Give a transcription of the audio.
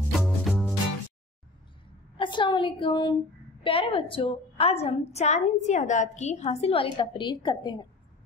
अस्सलाम वालेकुम प्यारे बच्चों, आज हम चार हिंदसी अदाद की हासिल वाली तफरीक करते हैं।